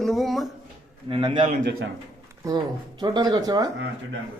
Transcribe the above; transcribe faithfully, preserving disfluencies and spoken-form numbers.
నువ్వమ్మా? నేను నంద్యాల నుంచి వచ్చాను. ఓ, చూడడానికి వచ్చావా? ఆ, చూడ్డానికి.